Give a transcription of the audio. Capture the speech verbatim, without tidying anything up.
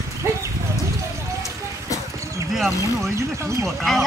এমন হয়েছিল।